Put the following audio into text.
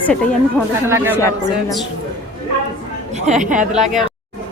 সেটাই আমি তোমাদের সঙ্গে শেয়ার করে দিলাম। লাগে।